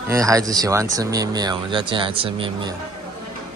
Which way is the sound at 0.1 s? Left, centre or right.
Centre.